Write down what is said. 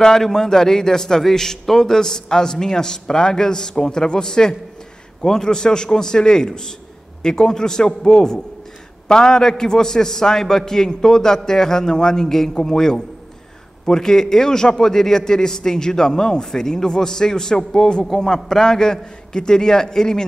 Mandarei desta vez todas as minhas pragas contra você, contra os seus conselheiros e contra o seu povo, para que você saiba que em toda a terra não há ninguém como eu. Porque eu já poderia ter estendido a mão, ferindo você e o seu povo com uma praga que teria eliminado.